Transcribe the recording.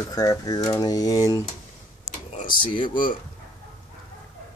Crap here on the end. Let's see it, but.